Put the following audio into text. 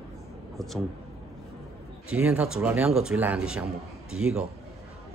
好肿。今天他做了两个最难的项目，第一个。